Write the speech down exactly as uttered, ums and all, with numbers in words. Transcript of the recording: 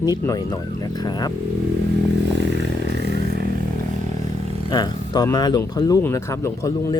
ๆหน่อยๆนะครับ อ่ะต่อมาหลวงพ่อลุ่งนะครับ หลวงพ่อลุ่งเล่